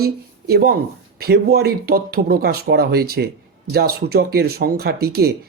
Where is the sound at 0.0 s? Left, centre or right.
Right.